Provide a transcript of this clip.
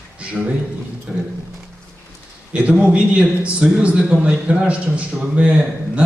Живий і відкритий. І тому він є союзником найкращим, щоб ми.